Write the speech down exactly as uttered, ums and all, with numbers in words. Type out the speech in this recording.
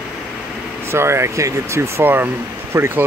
Sorry, I can't get too far. I'm pretty close.